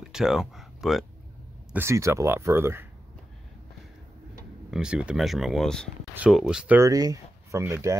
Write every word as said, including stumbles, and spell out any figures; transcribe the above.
Toe, but the seat's up a lot further. Let me see what the measurement was. So it was thirty from the dash.